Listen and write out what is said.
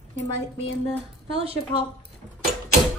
He might be in the fellowship hall.